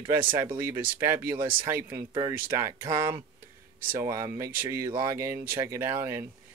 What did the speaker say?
Address, I believe, is fabulous-furs.com. So make sure you log in, check it out, and